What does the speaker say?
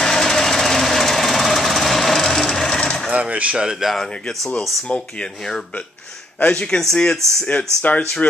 I'm going to shut it down here. It gets a little smoky in here, but as you can see, it starts real